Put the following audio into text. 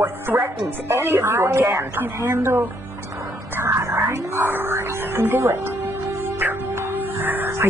Or threatens any of you again. I can handle Todd, all right? I can do it.